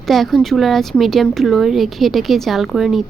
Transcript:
তো এখন চুলার আঁচ medium to low রেখে এটাকে জাল করে নিতে।